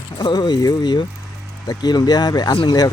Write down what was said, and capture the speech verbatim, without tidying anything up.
โอ้ยหิวหิว ตะกี้ลุงเดียให้ไปอันหนึ่งแล้ว